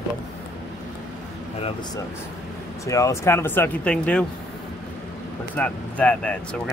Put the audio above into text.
I know this sucks. So y'all, it's kind of a sucky thing to do, but it's not that bad. So we're